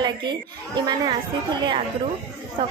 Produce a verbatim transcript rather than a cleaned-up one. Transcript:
ଲାଗି। ଏମାନେ ଆସିଥିଲେ ଆଗରୁ।